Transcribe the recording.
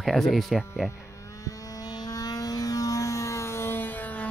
As it is, yeah.